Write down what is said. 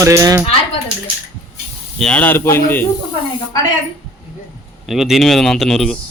మరి ఆరిపోతుంది. ఏడ ఆరిపోయింది? ఇదిగో దీని మీద ఉంది అంత నురుగు.